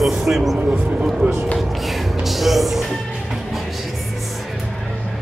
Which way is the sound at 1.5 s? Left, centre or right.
Centre.